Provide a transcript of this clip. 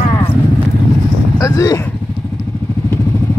Vas-y.